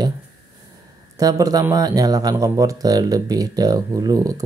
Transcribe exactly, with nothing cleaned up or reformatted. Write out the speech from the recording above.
Tahap pertama, nyalakan kompor terlebih dahulu.